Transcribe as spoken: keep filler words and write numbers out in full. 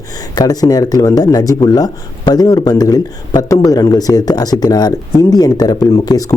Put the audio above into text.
கடைசி நேரத்தில் வந்த நஜிபுல்லா பதினோரு பந்துகளில் பத்தொன்பது ரன்கள் சேர்த்து அசத்தினார். இந்திய அணி தரப்பில் முகேஷ்.